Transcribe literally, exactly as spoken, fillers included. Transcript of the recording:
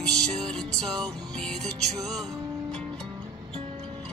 You should have told me the truth.